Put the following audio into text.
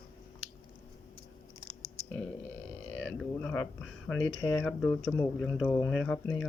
ดูนะครับ อันนี้แท้ครับดูจมูกยังโด่งเลยนะครับนี่